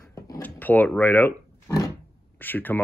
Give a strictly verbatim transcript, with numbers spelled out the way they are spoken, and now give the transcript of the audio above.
Pull it right out. Should come out.